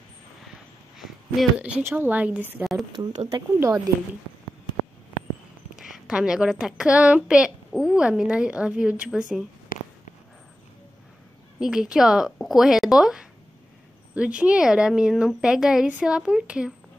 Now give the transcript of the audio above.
Meu, gente, olha o like desse garoto. Tô até com dó dele. Tá, a mina agora tá camper. A mina, ela viu, tipo assim. Amiga, aqui, ó. O corredor do dinheiro. A menina não pega ele, sei lá por quê.